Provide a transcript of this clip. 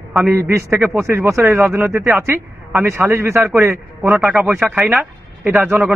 আমি 20 থেকে 25 বছর এই রাজনীতিতে আছি। আমি সালিশ বিচার করে কোনো টাকা পয়সা খাই না, এটা জনগণ।